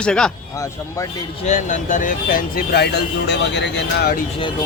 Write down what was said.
का? हा, 100-150. नंतर एक फॅन्सी ब्रायडल जोडे वगैरे घेणार 250.